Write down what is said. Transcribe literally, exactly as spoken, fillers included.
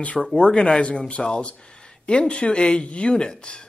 For organizing themselves into a unit.